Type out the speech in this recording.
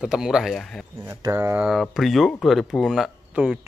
Tetap murah ya. Ini ada Brio 2007.